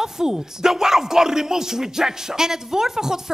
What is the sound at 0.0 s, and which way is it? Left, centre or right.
Speech, centre.